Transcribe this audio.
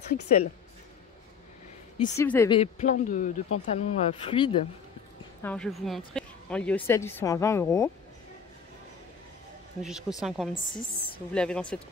4XL. Ici, vous avez plein de pantalons fluides. Alors, je vais vous montrer. En lyocell, ils sont à 20 €. Jusqu'au 56. Vous l'avez dans cette